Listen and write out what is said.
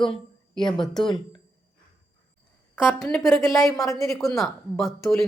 യാ ബത്തൂൽ. കർട്ടന് പിറകിലായി മറഞ്ഞിരിക്കുന്ന ബത്തൂലിനെ.